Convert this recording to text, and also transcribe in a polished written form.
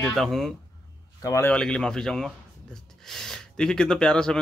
देता हूँ, कबाड़े वाले के लिए माफ़ी चाहूँगा। देखिए कितना प्यारा सा।